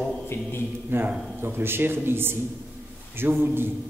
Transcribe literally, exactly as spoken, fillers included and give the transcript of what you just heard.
في الدين. نعم. Donc le cheikh dit ici, je vous dis.